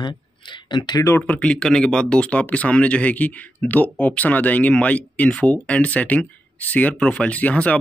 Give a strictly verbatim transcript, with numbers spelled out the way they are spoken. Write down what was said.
And three dot पर click करने के बाद दोस्तों आपके सामने जो है कि दो ऑप्शन आ जाएंगे, my info and setting share profiles। यहाँ से आप।